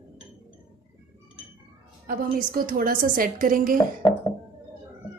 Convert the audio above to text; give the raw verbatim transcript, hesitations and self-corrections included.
अब हम इसको थोड़ा सा सेट करेंगे।